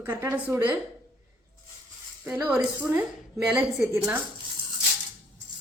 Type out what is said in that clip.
கரெக்டான சூடு. இதில் ஒரு ஸ்பூனு மிளகு சேர்த்திடலாம்.